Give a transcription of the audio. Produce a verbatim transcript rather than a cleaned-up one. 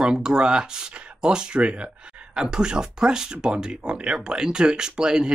From Graz, Austria. And Puthoff pressed Bondi on the airplane to explain his.